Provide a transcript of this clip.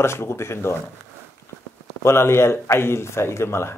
Qarash lagu bixin doono. Walaalayaal, cayil faa'iide ma laha.